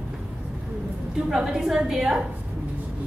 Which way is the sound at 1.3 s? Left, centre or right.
Centre.